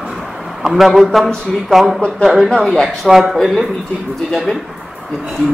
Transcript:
আমরা বলতাম সিঁড়ি কাউন্ট করতে হবে না, ওই 108 হলে উনি ঠিক বুঝে যাবেন যে।